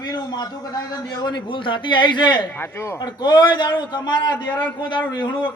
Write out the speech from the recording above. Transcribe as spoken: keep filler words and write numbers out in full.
માથું કદાચ દેવોની ભૂલ થતી આવી છે, પણ કોઈ દાડું તમારા દેરણ કોઈ દાડું રીહણું.